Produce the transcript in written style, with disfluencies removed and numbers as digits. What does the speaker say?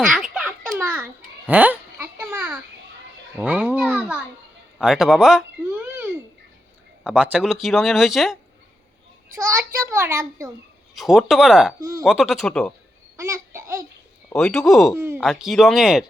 একটা মা। হ্যাঁ, একটা মা। ও, একটা বাবা। আর একটা বাবা। হুম। আর বাচ্চাগুলো কি রঙের হয়েছে? ছোট পড়া একদম। ছোট্ট পাড়া? কতটা ছোট? অনেকটা, এই। ওইটুকু? আর কি রঙের?